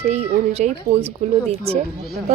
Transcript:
সেই অনুযায়ী পোজগুলো দিচ্ছে।